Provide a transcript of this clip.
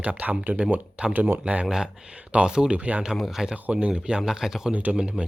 กับทำจนไปหมดทำจนหมดแรงแล้ว ต่อสู้หรือพยายามทำกับใครสักคนหนึ่งหรือพยายามรักใครสักคนหนึ่งจนมันเหมือน